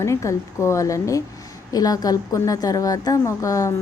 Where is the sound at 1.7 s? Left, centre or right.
Left.